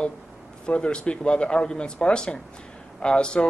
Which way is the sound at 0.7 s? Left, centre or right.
Left.